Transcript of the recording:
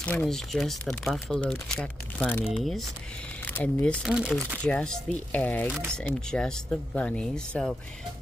One is just the buffalo check bunnies. And this one is just the eggs and just the bunnies. So